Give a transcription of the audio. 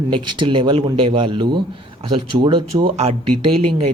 Next level ఉండేవాళ్ళు. అసలు చూడొచ్చు ఆ డీటెయిలింగ్.